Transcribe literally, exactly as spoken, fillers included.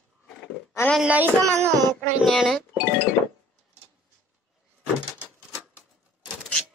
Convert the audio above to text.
അങ്ങനെ എല്ലാ ദിവസവും വന്ന് നോക്കണ തന്നെയാണ്.